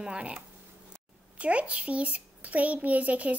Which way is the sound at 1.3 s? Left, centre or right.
Right.